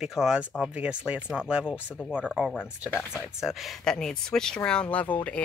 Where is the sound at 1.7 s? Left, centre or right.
Centre.